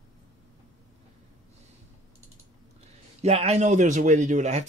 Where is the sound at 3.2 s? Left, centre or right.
Right.